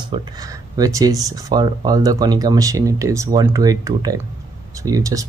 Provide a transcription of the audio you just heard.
Which is for all the Konica machine it is 1282 time. So you just